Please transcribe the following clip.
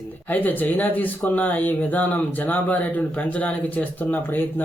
అయితే చైనా తీసుకున్న ఈ విధానం జనాభా రేటును పెంచడానికి చేస్తున్న ప్రయత్నం.